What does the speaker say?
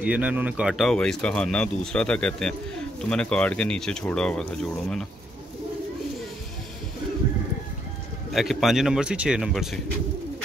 ये ना इन्होंने काटा हुआ है, इसका खाना दूसरा था कहते हैं, तो मैंने काट के नीचे छोड़ा हुआ था जोड़ों में ना। कि 5 नंबर सी 6 नंबर सी।